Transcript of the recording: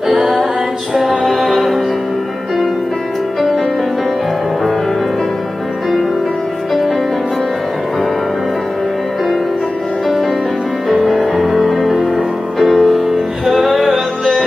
I trust. Her.